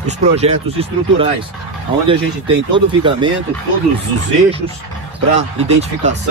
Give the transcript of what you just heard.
Os projetos estruturais, onde a gente tem todo o vigamento, todos os eixos para identificação.